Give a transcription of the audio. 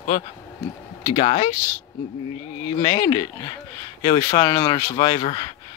What? The guys? You made it. Yeah, we found another survivor.